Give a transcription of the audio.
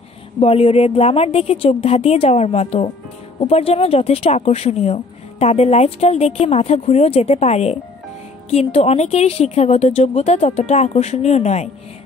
বলিউডের গ্ল্যামার দেখে চোখ ধাঁধিয়ে যাওয়ার মতো, উপার্জনও যথেষ্ট আকর্ষণীয়। তাদের লাইফস্টাইল দেখে মাথা ঘুরেও যেতে পারে। কিন্তু অনেকেরই শিক্ষাগত যোগ্যতা ততটা আকর্ষণীয় নয়।